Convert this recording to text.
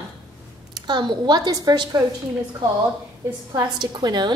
What this first protein is called is plastoquinone.